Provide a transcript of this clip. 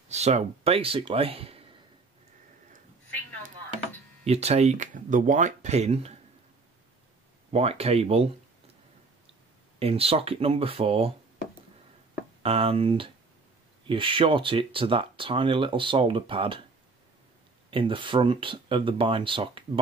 So basically, you take the white pin, white cable, in socket number 4, and you short it to that tiny little solder pad in the front of the bind